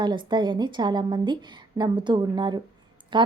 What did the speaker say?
వస్తాయని చాలామంది నమ్ముతూ ఉన్నారు.